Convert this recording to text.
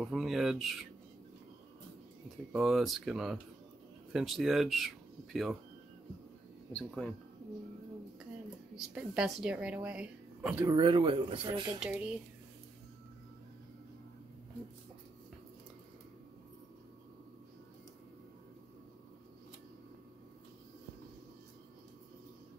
From the edge and take all that skin off. Pinch the edge, peel. Nice and clean. Good. It's best to do it right away. I'll do it right away so I don't get dirty.